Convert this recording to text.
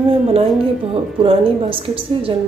में बनाएंगे पुरानी बास्केट से।